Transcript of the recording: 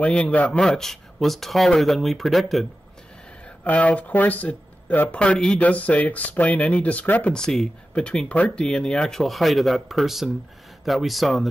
Weighing that much was taller than we predicted. Of course, Part E does say explain any discrepancy between Part D and the actual height of that person that we saw on the